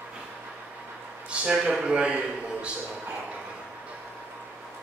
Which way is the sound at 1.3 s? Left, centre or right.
Centre.